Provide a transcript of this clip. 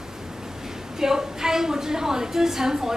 觉开悟之后呢，就是成佛。